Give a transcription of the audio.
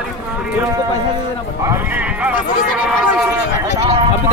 फिर उनको पैसा दे देना पड़ता है। अभी।